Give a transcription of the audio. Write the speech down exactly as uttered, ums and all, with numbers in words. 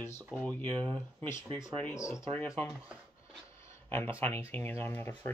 Is all your mystery Freddies, the three of them. And the funny thing is I'm not a Freddy.